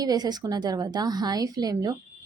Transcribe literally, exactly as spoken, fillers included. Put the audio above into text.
వేసేసుకున్న తర్వాత హై ఫ్లేమ్లో.